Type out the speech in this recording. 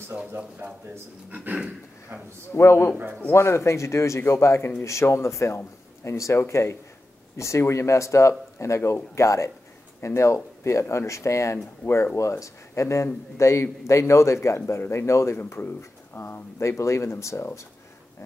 Themselves up about this and kind of Well, one of the things you do is you go back and you show them the film, and you say, okay, you see where you messed up? And they go, got it. And they'll be able to understand where it was. And then they know they've gotten better. They know they've improved. They believe in themselves.